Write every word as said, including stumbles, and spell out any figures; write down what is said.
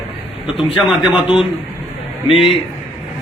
तर तुमच्या माध्यमातून मी.